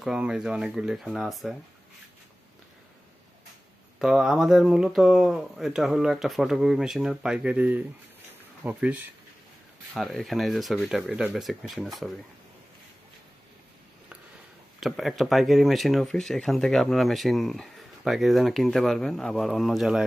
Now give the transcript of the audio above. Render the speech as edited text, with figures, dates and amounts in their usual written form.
কম এই যে অনেকগুলি এখানে আছে। তো আমাদের মূলত এটা হলো একটা ফটোকপি মেশিনের পাইকারি অফিস। আর এখানে এই যে ছবিটা, এটা বেসিক মেশিনের ছবি। এটা একটা পাইকারি মেশিন অফিস। এখান থেকে আপনারা মেশিন পাইকারি দামে কিনতে পারবেন, আবার অন্য জেলায়।